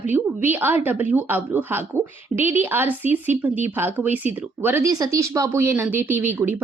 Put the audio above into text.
VRW ಅವರು ಹಾಗೂ ಡಿಡಿಆರ್ಸಿ ಸಿಬ್ಬಂದಿ ಭಾಗವಹಿಸಿದರು. ವರದಿ ಸತೀಶ್ ಬಾಬು ಎ, ನಂದಿ ಟಿವಿ, ಗುಡಿಬಂಡೆ.